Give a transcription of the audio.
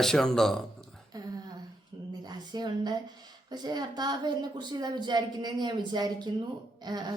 നിരാശയുണ്ടോ? നിരാശയുണ്ട്. പക്ഷേ കർത്താവ് എന്നെക്കുറിച്ച് ഇതാ വിചാരിക്കുന്നതെന്ന് ഞാൻ വിചാരിക്കുന്നു.